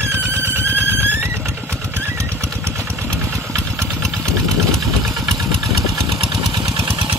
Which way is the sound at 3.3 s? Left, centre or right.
Right.